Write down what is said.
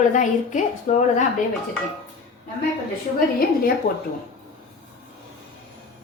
தான் இருக்குது, ஸ்லோவில் தான் அப்படியே வச்சுருக்கேன். நம்ம கொஞ்சம் சுகரையும் இதுலேயே போட்டுருவோம்.